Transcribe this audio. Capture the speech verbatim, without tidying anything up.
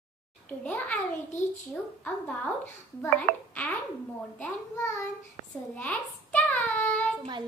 Today I will teach you about one and more than one. So let's start. So my